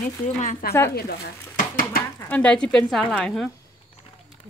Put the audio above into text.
นี่ซื้อมา สั่งเขาเฮ็ดเหรอคะ ซื้อมาค่ะ อันใดที่เป็นสาหร่ายฮะ